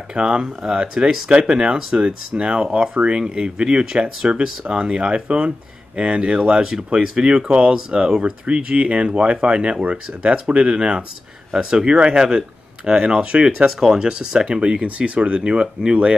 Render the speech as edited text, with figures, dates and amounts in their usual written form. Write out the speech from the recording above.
Com. Today Skype announced that it's now offering a video chat service on the iPhone, and it allows you to place video calls over 3G and Wi-Fi networks. That's what it announced. So here I have it, and I'll show you a test call in just a second, but you can see sort of the new layout.